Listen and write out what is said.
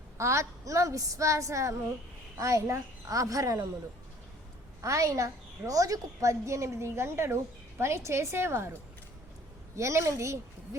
ఆత్మవిశ్వాసము ఆయన ఆభరణములు. ఆయన రోజుకు 18 గంటలు పని చేసేవారు. 8.